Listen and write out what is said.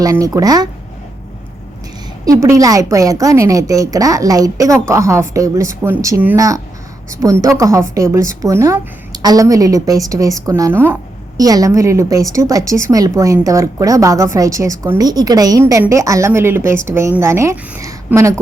అన్నీ కూడా. ఇప్పుడు ఇలా అయిపోయాక నేనైతే ఇక్కడ లైట్గా ఒక half table spoon, చిన్న స్పూన్తో ఒక half table spoon అల్లం వెల్లుల్లి పేస్ట్ వేసుకున్నాను. ఈ అల్లం వెల్లుల్లి పేస్ట్ పచ్చి స్మెల్ పోయేంత వరకు కూడా బాగా ఫ్రై చేసుకోండి. ఇక్కడ ఏంటంటే అల్లం వెల్లుల్లి పేస్ట్ వేయంగానే మనకు